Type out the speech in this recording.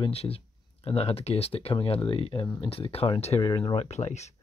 inches, and that had the gear stick coming out of the into the car interior in the right place.